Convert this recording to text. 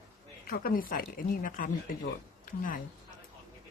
เขาก็มีใส่ไอ้นี่นะคะ มีประโยชน์ข้างใน